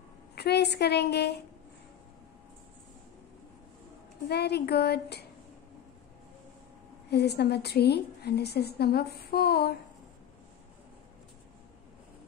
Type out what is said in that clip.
Trace करेंगे। Very good. This is number 3 and this is number 4.